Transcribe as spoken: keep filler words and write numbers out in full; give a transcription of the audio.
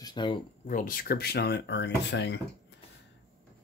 There's no real description on it or anything.